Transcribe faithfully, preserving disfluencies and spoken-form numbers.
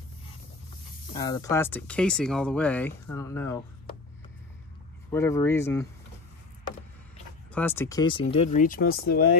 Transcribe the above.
uh, the plastic casing all the way. I don't know. For whatever reason, the plastic casing did reach most of the way.